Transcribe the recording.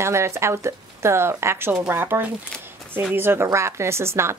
Now that it's out the actual wrapper, see, these are the wrapped and this is not.